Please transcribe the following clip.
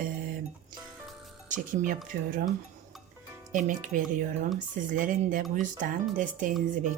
Çekim yapıyorum. Emek veriyorum. Sizlerin de bu yüzden desteğinizi bekliyorum.